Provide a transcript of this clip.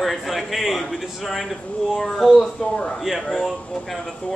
Where it's like, hey, this is our end of war. Pull a Thor on it, Yeah, right? Pull kind of a Thor.